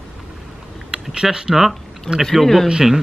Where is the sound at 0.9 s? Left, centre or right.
Right.